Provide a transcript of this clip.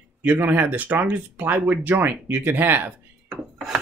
You're going to have the strongest plywood joint you can have.